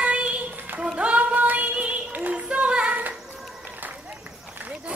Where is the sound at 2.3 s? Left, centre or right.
Right.